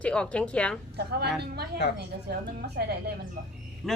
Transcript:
สิออกแข็ง ถ้าเขาว่าหนึ่งมาแห้งนี่ก็เสียวหนึ่งมาใส่ได้เลยมันบ่